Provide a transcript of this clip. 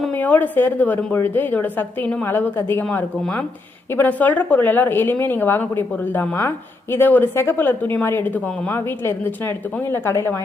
பௌர்ணமியோடு சேர்ந்து வரும்பொழுது இதோட சக்தி இன்னும் அளவுக்கு அதிகமாக இருக்குமா. இப்போ நான் சொல்கிற பொருள் எல்லாம் எளிமையாக நீங்கள் வாங்கக்கூடிய பொருள் தாம்மா. இதை ஒரு சிகப்பு கலர் துணி மாதிரி எடுத்துக்கோங்கம்மா. வீட்டில் இருந்துச்சுன்னா எடுத்துக்கோங்க, இல்லை கடையில் வாங்கி.